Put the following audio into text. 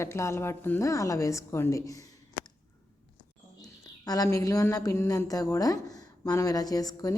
ఎట్లా అలవాటు ఉందో అలా వేసుకోండి. అలా మిగిలి ఉన్న పిండిని అంతా కూడా మనం ఇలా చేసుకుని.